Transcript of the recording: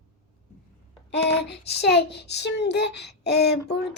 Şimdi burada.